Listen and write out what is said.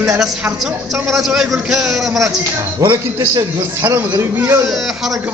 على صحرته حتى مراته غيقول لك راه مراتي. ولكن انت شنو تقول، الصحراء مغربية ولا؟ حرق.